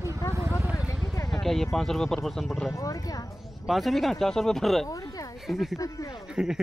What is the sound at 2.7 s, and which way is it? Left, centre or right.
Speech, left.